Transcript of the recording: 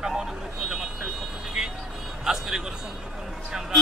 মহানগর উত্তর জামাত ইসলামীর পক্ষ থেকে আজকের এই গণসংযোগ কর্মসূচি আমরা।